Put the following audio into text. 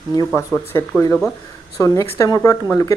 New password set কৰি ল'বা। চ' নেক্সট টাইমৰ পৰা তোমালোকে।